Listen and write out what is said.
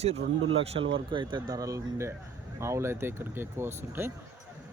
2 లక్షల వరకు అయితే ధరలు ఉండే ఆవులు అయితే ఇక్కడికి ఎక్కువ వస్తుంటాయి.